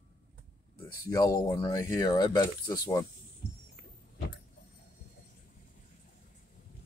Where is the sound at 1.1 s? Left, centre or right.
Centre.